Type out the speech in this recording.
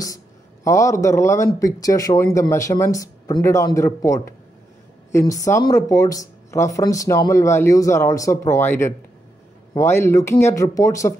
Or the relevant picture showing the measurements printed on the report. In some reports, reference normal values are also provided. While looking at reports of